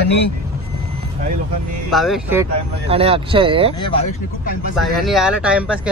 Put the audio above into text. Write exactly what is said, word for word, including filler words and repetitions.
आणि काही लोकांनी भावेश शेठ आणि अक्षय भावेशनी खूप टाइमपास. यांनी यायला टाइमपास.